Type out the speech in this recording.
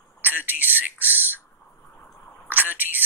36, 30.